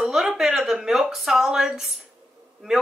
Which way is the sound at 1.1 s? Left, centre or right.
Centre.